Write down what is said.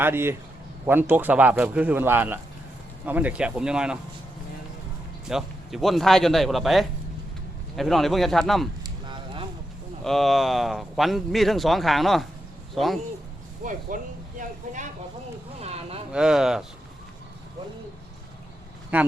ดีขวัญตกสบาบเลยคือมันวานล่ะเอามันจะแขะผมยังน้อยเนาะ เดี๋ยวสิวนท้ายจนได้พอละไป ให้พี่น้องได้เบิ่งชัดๆนำ ขวัญมีทั้งสองข้างเนาะสอง โอ้ยขนยังพญาก่อนทั้งข้างหน้านะ เออ ขน งาม